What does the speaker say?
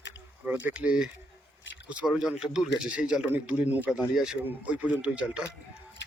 আপনারা দেখলে বুঝতে পারবেন যে অনেকটা দূর গেছে। সেই জালটা অনেক দূরে নৌকা দাঁড়িয়ে আছে এবং ওই পর্যন্ত ওই জালটা।